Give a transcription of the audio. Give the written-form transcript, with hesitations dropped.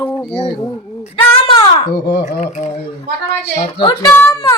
কটা বাজে? 7টা।